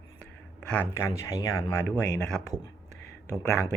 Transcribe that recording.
ผ่านการใช้งานมาด้วยนะครับผม ตรงกลางเป็น